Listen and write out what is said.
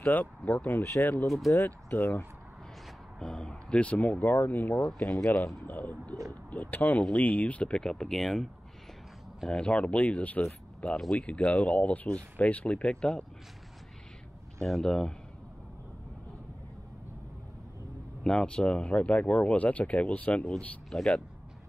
Up, work on the shed a little bit, do some more garden work, and we got a ton of leaves to pick up again. And it's hard to believe this about a week ago, all this was basically picked up. And now it's right back where it was. That's okay. I got